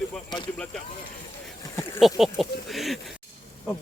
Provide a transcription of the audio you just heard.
Maju belacak.